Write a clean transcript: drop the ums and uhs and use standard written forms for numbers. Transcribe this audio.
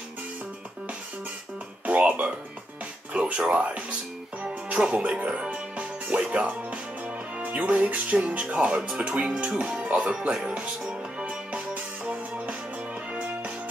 Robber, close your eyes. Troublemaker, wake up. You may exchange cards between two other players.